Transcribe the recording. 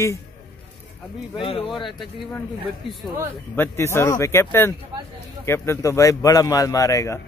अभी भाई और है तकरीबन 3200 रुपए। 3200 रुपए। कैप्टन तो भाई बड़ा माल मारेगा।